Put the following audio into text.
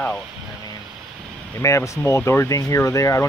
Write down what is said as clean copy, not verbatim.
out. I mean, it may have a small door ding here or there. I don't